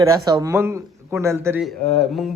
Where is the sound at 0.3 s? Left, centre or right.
Centre.